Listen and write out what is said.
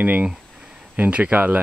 Raining in Trikala